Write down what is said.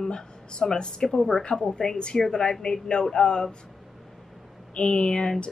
So I'm going to skip over a couple things here that I've made note of. And